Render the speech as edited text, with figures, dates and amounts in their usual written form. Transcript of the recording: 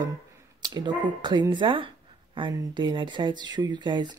Inoko cleanser, and then I decided to show you guys.